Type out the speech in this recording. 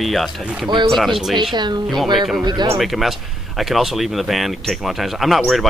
He can be put on his leash. He won't make a mess. I can also leave him in the van and take him out times. I'm not worried about.